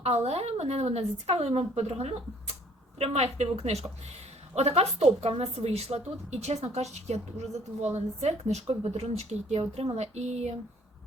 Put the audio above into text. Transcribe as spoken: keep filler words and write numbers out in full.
Але мене вона зацікавила, і моя подруга, ну, тримай хтиву книжку. Отака стопка в нас вийшла тут, і, чесно кажучи, я дуже задоволена. Це книжкові подаруночки, які я отримала, і.